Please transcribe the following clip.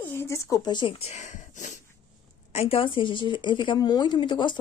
Desculpa, gente. Então, assim, gente, ele fica muito, muito gostoso.